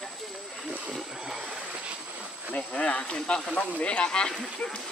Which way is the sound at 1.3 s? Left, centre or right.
Centre.